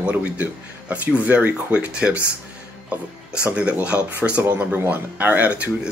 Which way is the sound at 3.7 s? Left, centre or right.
Right.